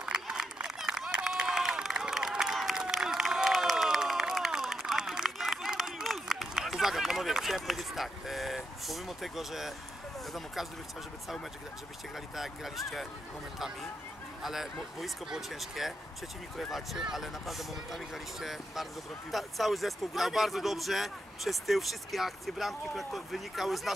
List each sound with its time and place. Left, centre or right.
0.0 s a sound: centre
10.3 s speech: centre
12.4 s speech: centre
14.4 s speech: centre